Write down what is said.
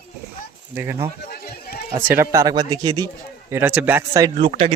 দেখে নাও। আর সেট আপটা আরেকবার দেখিয়ে দিই, এটা হচ্ছে ব্যাক সাইড লুকটা।